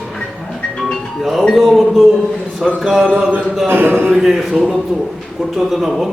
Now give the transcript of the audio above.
ಯಾವುದೋ ಒಂದು ಸರ್ಕಾರದಿಂದ ಬಡವರಿಗೆ ಸವಲತ್ತು ಕೊಟ್ಟದನ್ನು.